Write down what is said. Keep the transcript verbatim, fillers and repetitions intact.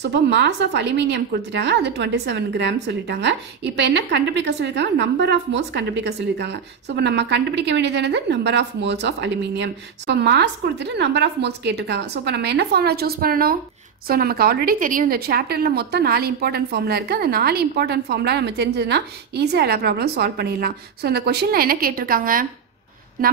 So இப்போ mass of aluminium கொடுத்துட்டாங்க, அது twenty seven gram சொல்லிட்டாங்க. இப்போ என்ன கண்டுபிடிக்க சொல்லியிருக்காங்க? Number of moles கண்டுபிடிக்க சொல்லியிருக்காங்க. ஸோ இப்போ நம்ம கண்டுபிடிக்க வேண்டியது என்னது? Number of moles of aluminium. So இப்போ மாஸ் கொடுத்துட்டு number of moles கேட்டிருக்காங்க. ஸோ இப்போ நம்ம என்ன ஃபார்முலா சூஸ் பண்ணணும்? ஸோ நமக்கு ஆல்ரெடி தெரியும், இந்த சாப்டரில் மொத்தம் நாலு இம்பார்ட்டன்ட் ஃபார்முலா இருக்குது. அந்த நாலு இம்பார்ட்டன்ட் ஃபார்முலா நம்ம தெரிஞ்சதுன்னா ஈஸியாக எல்லா ப்ராப்ளமும் சால்வ் பண்ணிடலாம். ஸோ இந்த கொஷினில் என்ன கேட்டிருக்காங்க?